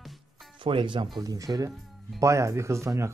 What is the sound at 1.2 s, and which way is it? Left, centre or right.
Speech, right.